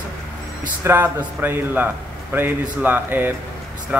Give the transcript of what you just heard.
Estradas para eles lá, estradas.